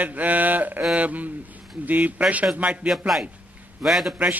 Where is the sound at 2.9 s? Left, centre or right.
Centre.